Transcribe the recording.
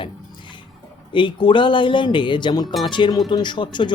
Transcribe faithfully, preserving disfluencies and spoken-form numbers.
এই কোরাল আইল্যান্ডে যেমন কাঁচের মতন স্বচ্ছ।